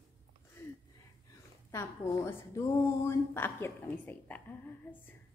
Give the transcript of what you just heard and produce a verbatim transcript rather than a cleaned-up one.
Tapos, dun, paakyat kami sa itaas.